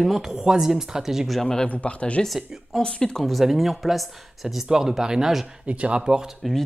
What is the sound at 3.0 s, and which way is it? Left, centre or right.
Speech, centre.